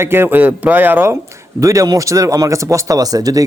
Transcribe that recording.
প্রায় আরও দুইটা মসজিদের আমার কাছে প্রস্তাব আছে, যদি।